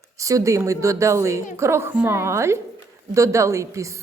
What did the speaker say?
Сюди ми додали крохмаль, додали пісок.